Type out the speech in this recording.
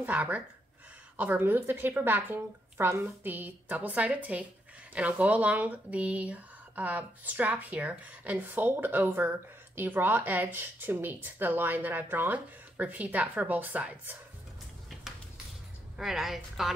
Fabric. I'll remove the paper backing from the double-sided tape, and I'll go along the strap here and fold over the raw edge to meet the line that I've drawn. Repeat that for both sides. All right, I've gone